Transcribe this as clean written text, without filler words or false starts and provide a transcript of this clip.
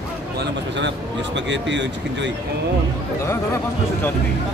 Kung ano mas masarap, yung spaghetti o yung Chickenjoy. Oo. Tara, tara, pasok sa Jollibee.